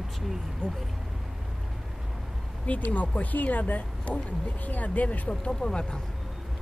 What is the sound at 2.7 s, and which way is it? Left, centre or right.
Speech, left.